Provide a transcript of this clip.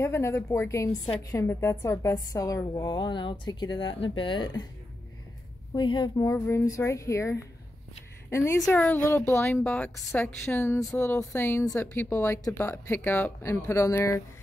We have another board game section, but that's our bestseller wall, and I'll take you to that in a bit. We have more rooms right here. And these are our little blind box sections, little things that people like to pick up and put on their